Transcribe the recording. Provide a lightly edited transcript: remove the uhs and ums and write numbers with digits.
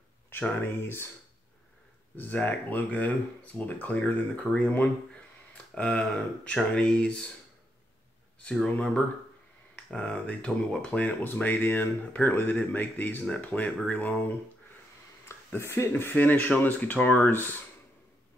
Chinese Zakk logo. It's a little bit cleaner than the Korean one. Chinese serial number. They told me what plant it was made in. Apparently they didn't make these in that plant very long. The fit and finish on this guitar is